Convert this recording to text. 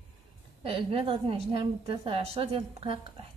البنات غادي نعجنها لمدة 10 ديال الدقائق.